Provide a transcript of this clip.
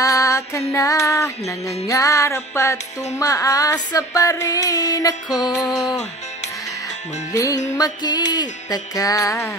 Ka na, nangangarap at umaasa pa rin ako muling makita ka.